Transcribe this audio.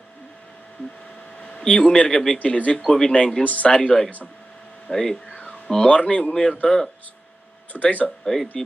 यी उमेरका व्यक्तिले चाहिँ कोभिड-19 सारिरहेका छन् है। मर्ने उमेर त छुट्टै छ है, ती।